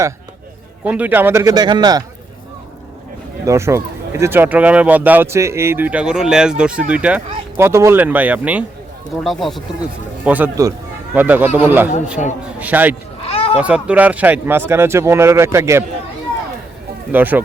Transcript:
কোন দুইটা আমাদেরকে দেখান না। দর্শক, এই যে চট্টগ্রামে বদ্দা হচ্ছে এই দুইটা গরু, লেজ ধরছে দুইটা। কত বললেন ভাই আপনি? দুটা 75 কইছিল। 75। বদ্দা কত বললা? 60। 75 আর 60, মাঝখানে হচ্ছে 15-র একটা গ্যাপ। দর্শক।